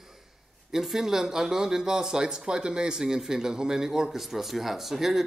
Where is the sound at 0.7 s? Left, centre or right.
Centre.